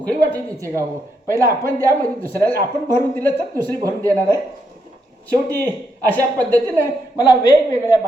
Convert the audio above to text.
मोकळी वाटी देते का हो? पहिला आपण द्या, म्हणजे दुसऱ्या आपण भरून दिलं तर दुसरी भरून देणार आहे. शेवटी अशा पद्धतीने मला वेगवेगळ्या.